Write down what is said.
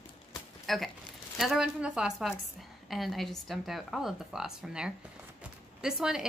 Okay, another one from the Flossbox, and I just dumped out all of the floss from there. This one